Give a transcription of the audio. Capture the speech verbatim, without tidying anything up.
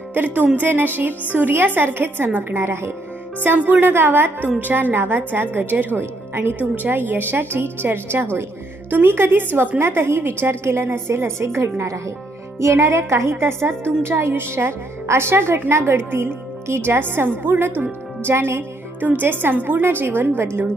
तर तुमचे नशीब सूर्यासारखे चमकणार आहे. संपूर्ण गावात तुमच्या नावाचा गजर होईल आणि तुमच्या यशाची चर्चा होईल. तुम्ही कधी स्वप्नातही विचार केला नसेल असे घडणार आहे. येणाऱ्या काही तासात तुमच्या आयुष्यात अशा घटना घडतील की ज्या संपूर्ण तुम ज्याने तुमचे संपूर्ण जीवन बदलून.